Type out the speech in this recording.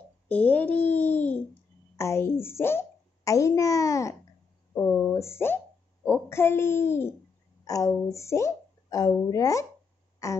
एड़ी, ऐ से ऐनक, ओ से ओखली, औ से औरत।